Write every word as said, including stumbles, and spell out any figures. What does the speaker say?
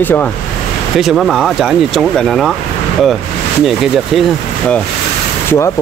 Xíu à, thế xíu mà mà chả gì trong đại nó, ờ, nhảy cái giật thế, ờ, chú.